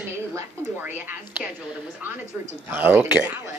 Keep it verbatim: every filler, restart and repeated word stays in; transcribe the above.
Left LaGuardia as scheduled and was on its route to Okay. Dallas.